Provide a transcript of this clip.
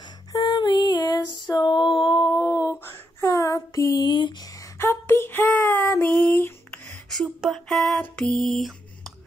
Hammy is so happy, happy, happy, super happy.